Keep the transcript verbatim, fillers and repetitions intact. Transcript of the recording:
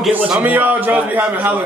Get what Some of y'all jokes be having hella.